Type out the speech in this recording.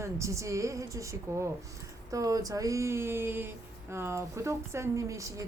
지지해 주시고 또 저희 구독자님이시기도.